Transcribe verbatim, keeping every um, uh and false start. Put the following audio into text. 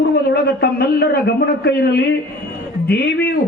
ಪೂರ್ವದೊಳಗ ತಮ್ಮೆಲ್ಲರ ಗಮನಕ್ಕೆ ಇರಲಿ, ದೇವಿ.